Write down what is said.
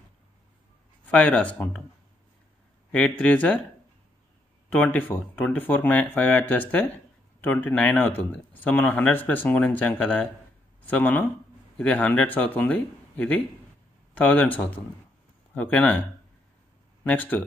5 రాసుకుంటాం. 8 3 జర్ 24, 24కి 9 5 యాడ్ చేస్తే 29 అవుతుంది. సో మనం హండ్రెడ్స్ ప్లేస్ గుణించాం కదా, సో మనం ఇది హండ్రెడ్స్ అవుతుంది, ఇది థౌజండ్స్ అవుతుంది. ఓకేనా? నెక్స్ట్.